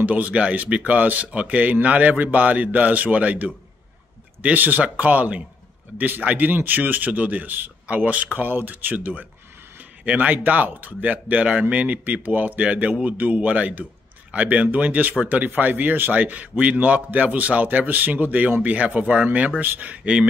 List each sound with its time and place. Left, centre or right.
0.0 s speech: right
19.6 s speech: right